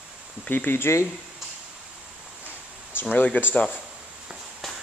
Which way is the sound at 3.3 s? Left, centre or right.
Left.